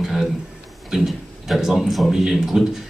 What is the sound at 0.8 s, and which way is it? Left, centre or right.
A man's voice, centre.